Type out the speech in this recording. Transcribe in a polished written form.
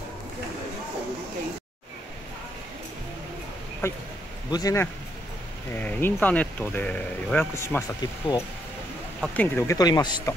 はい、無事ね、インターネットで予約しました切符を発券機で受け取りました。